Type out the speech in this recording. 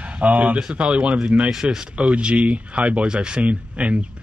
Dude, this is probably one of the nicest OG Highboys I've seen, and